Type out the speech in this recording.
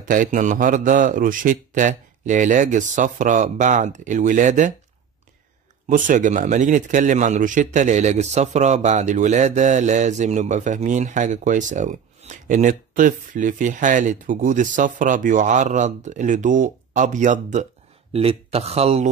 بتاعتنا النهاردة روشتة لعلاج الصفرة بعد الولادة. بصوا يا جماعة، ما نيجي نتكلم عن روشتة لعلاج الصفرة بعد الولادة لازم نبقى فاهمين حاجة كويس قوي، إن الطفل في حالة وجود الصفرة بيعرض لضوء أبيض للتخلص.